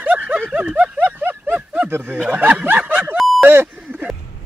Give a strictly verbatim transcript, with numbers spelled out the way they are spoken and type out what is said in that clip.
इधर दे यार।